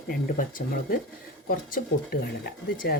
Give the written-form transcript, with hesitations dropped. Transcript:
2 പച്ചമുളക്, കുറച്ച് പൊട്ടുകടല ഇത്.